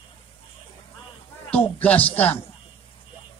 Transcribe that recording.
Tugaskan.